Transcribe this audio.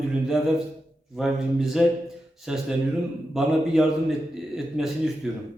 Müdürlüğü'nde ve valimize sesleniyorum. Bana bir yardım etmesini istiyorum.